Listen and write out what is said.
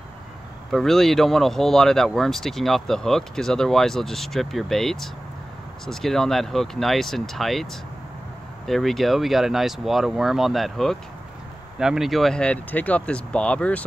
But really you don't want a whole lot of that worm sticking off the hook, because otherwise they'll just strip your bait. So let's get it on that hook nice and tight. There we go, we got a nice wad of worm on that hook. Now I'm going to go ahead, take off this bobber. So